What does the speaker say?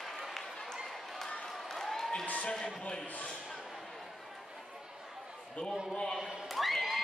In second place, Norwalk.